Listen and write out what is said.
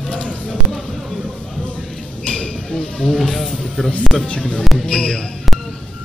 О, сука, красавчик нахуй, бля.